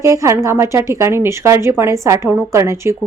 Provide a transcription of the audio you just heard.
खाणकामाच्या ठिकाणी निष्काळजीपणे साठवणूक करण्याची.